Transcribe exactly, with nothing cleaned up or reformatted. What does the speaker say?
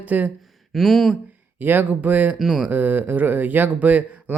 Ну, якби, ну, е, р- якби.